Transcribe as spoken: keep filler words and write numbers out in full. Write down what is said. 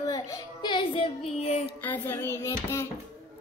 कैसे पिए? ऐसा पी लेते हैं।